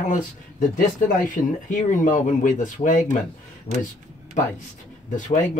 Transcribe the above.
Palace, the destination here in Melbourne where the Swagman was based. The Swagman